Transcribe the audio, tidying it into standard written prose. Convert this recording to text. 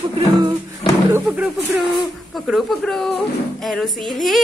पकड़ू पकड़ू पकड़ू पकड़ू पकड़ू पकड़ू। एरोसील ही।